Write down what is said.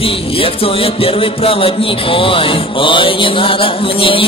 Я кто я первый проводник? Ой, ой, не надо мне.